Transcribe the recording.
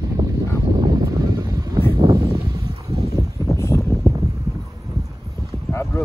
I'm gonna go through it. I drove.